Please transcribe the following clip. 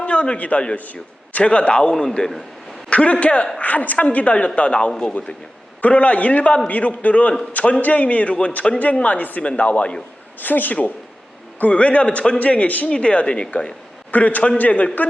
3년을 기다렸어요. 제가 나오는 데는. 그렇게 한참 기다렸다 나온 거거든요. 그러나 일반 미륵들은 전쟁 미륵은 전쟁만 있으면 나와요. 수시로. 왜냐하면 전쟁의 신이 돼야 되니까요. 그리고 전쟁을 끝.